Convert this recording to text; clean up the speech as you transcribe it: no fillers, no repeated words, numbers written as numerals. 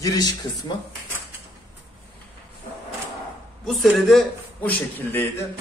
Giriş kısmı. Bu sele de bu şekildeydi.